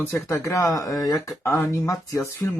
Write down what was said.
Jak ta gra, jak animacja z filmu.